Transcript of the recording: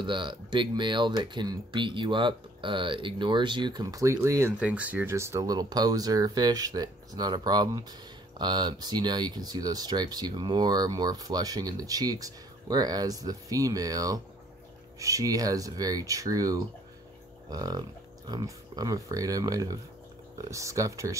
The big male that can beat you up ignores you completely and thinks you're just a little poser fish that's not a problem. See, now you can see those stripes even more flushing in the cheeks, whereas the female, she has a very true, I'm afraid I might have scuffed her.